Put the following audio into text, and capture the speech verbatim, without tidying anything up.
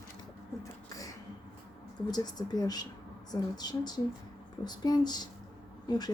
I tak, dwudziesty pierwszy zero trzeci plus pięć. Już.